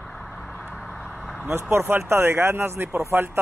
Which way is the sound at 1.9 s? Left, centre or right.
Right.